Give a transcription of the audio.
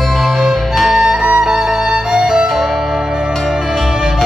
(no speech)